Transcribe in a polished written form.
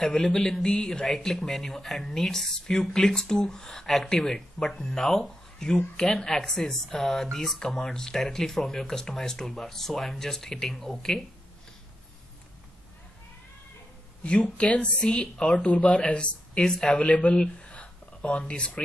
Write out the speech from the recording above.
Available in the right click menu and needs few clicks to activate, but now you can access these commands directly from your customized toolbar. So I'm just hitting OK. You can see our toolbar as is available on the screen.